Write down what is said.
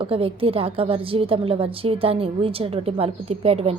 ఒక వ్యక్తి రాక వారి జీవితంలో వారి జీవితాన్ని ఊహించినటువంటి మలుపు తిప్పేటువంటి.